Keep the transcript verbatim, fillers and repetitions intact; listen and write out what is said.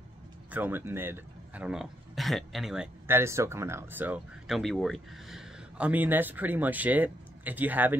film it mid. I don't know. Anyway, that is still coming out, so don't be worried. I mean, that's pretty much it. If you have any